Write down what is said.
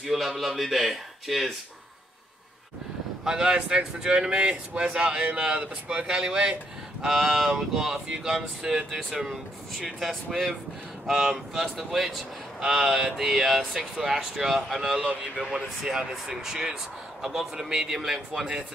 You all have a lovely day. Cheers. Hi guys, thanks for joining me. It's Wes out in the Bespoke Alleyway. We've got a few guns to do some shoot tests with. First of which, the Secutor Astra. I know a lot of you have been wanting to see how this thing shoots. I've gone for the medium length one here.